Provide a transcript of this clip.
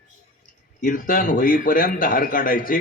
कीर्तन होईपर्यंत हार काढायचे.